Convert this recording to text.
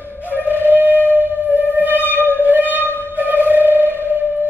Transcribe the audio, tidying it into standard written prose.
(no speech)